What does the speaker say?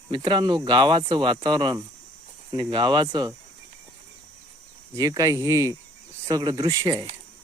मित्रांनो, गावाचं वातावरण आणि गावाचं जे काही हे सगळं दृश्य आहे.